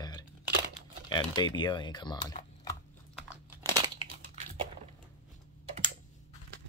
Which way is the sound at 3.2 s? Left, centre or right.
Centre.